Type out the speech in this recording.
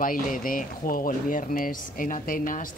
Baile de juego el viernes en Atenas.